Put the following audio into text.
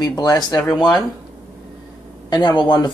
Be blessed, everyone, and have a wonderful